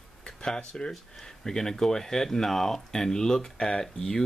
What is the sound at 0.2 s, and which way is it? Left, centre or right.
Speech, centre.